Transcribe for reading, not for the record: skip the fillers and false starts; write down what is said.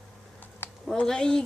Well, there you